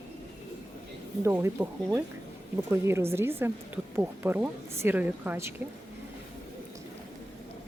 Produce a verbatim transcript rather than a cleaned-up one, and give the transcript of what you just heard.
Довгий пуховик, бокові розрізи, тут пух перо сірої качки.